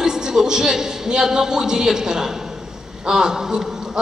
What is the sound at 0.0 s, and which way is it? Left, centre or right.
A man's voice, right.